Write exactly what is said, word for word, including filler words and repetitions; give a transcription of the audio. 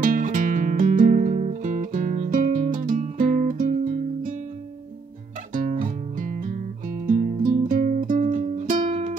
(no speech)